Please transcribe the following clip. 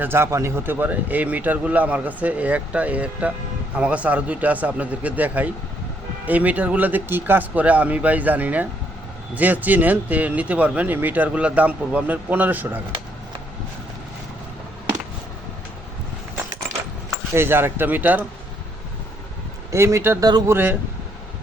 জাপানি হতে পারে। এই মিটারগুলো আমার কাছে এ একটা, এ একটা, আমার কাছে আরও দুইটা আছে, আপনাদেরকে দেখাই। এই মিটারগুলোতে কি কাজ করে আমি ভাই জানি না, যে চিনেন তে নিতে পারবেন। এই মিটারগুলোর দাম পড়বো আপনার 1500 টাকা। এই যে আরেকটা মিটার, এই মিটারটার উপরে।